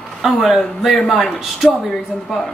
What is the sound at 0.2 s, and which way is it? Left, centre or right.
A man's voice, centre.